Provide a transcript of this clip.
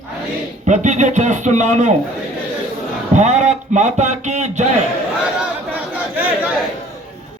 ప్రతిజ్ఞ చేస్తున్నాను. భారత్ మాతాకి జై.